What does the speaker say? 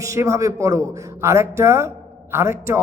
সেভাবে পড়ো। আরেকটা।